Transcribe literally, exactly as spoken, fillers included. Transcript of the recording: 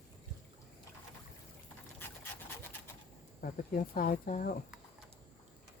ปลาตะเพียนทรายเจ้า